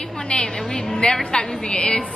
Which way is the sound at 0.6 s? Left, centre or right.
Centre.